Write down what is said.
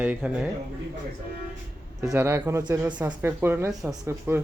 এখানে। তো যারা এখনও চ্যানেল সাবস্ক্রাইব করে নেয়, সাবস্ক্রাইব করে।